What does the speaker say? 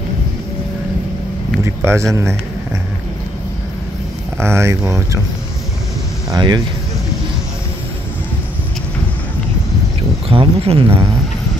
물이 빠졌네. 아이고, 좀, 아, 여기 좀 가물었나?